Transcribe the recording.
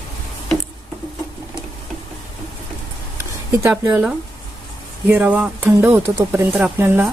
इथं आपल्याला हे रवा थंड होतो तोपर्यंत आपल्याला.